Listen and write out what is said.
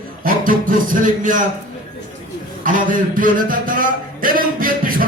অধ্যক্ষ সেলিম মিয়া আমাদের প্রিয় নেতার দ্বারা এবং বিএনপি।